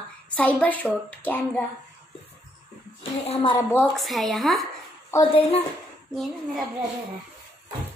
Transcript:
Cyber shot camera. ये हमारा box है यहाँ, और देखना ये ना मेरा ब्रदर है।